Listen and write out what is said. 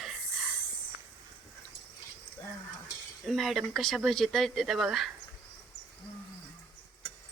Madam कशा भजी तळते त्या बघा.